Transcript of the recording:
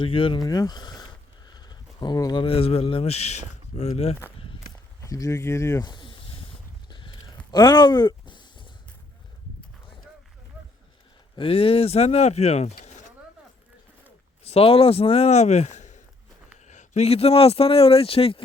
Görmüyor. Buraları ezberlemiş. Böyle gidiyor geliyor. Ayhan abi. Sen ne yapıyorsun? Sağ olasın Ayhan abi. Dün gittim hastaneye, orayı çektim.